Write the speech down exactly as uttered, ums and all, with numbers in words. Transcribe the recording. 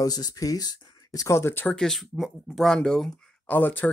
Knows this piece. It's called the Turkish Rondo a la Turkish.